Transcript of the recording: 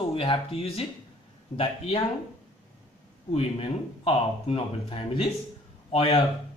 We have to use it. The young women of noble families were.